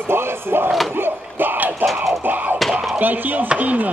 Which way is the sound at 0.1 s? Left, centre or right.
Right.